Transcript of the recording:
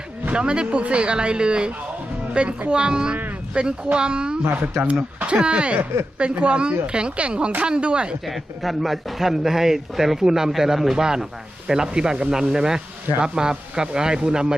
เราไม่ได้ปลุกเสกอะไรเลย เป็นความ มหัศจรรย์เนาะ ใช่ เป็นความแข็งแกร่งของท่านด้วย ท่านมาท่านให้แต่ละผู้นำแต่ละหมู่บ้าน ไปรับที่บ้านกำนันใช่ไหมรับมาครับให้ผู้นำมา